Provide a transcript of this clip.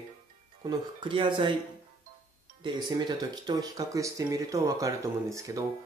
このクリア剤で薄めた時と比較してみるとわかると思うんですけど、